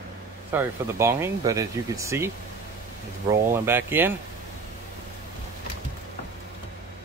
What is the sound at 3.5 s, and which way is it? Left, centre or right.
Speech, centre.